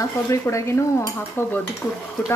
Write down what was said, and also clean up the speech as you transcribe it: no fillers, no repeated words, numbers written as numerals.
ಕೊಬ್ಬರಿ ಕೂಡಗಿನೂ ಹಾಕ್ಕೋಬೋದು. ಕುಟ.